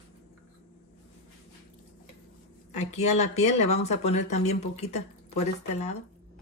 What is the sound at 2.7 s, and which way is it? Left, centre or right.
Speech, centre.